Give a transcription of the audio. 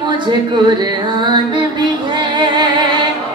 मुझे कुरान भी है।